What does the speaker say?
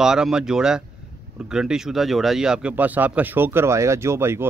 12 मत जोड़ा है और गारंटी शुदा जोड़ा है जी आपके पास, आपका शौक करवाएगा जो भाई को।